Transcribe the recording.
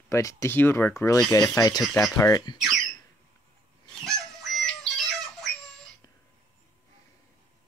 But he would work really good if I took that part.